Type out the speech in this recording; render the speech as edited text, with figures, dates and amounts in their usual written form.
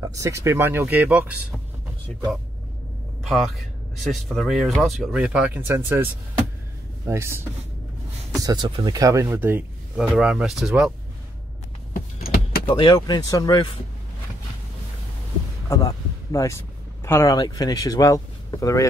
That 6-speed manual gearbox, so you've got park assist for the rear as well, so you've got the rear parking sensors. Nice setup in the cabin with the leather armrest as well. Got the opening sunroof and that nice panoramic finish as well for the rear.